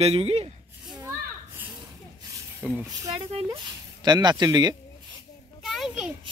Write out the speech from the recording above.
ଯିବୁ କି? କୁଆଡ଼େ କହିଲୁ? ଚାଲ ନାଚିଲୁ ଟିକେ। କାହିଁକି?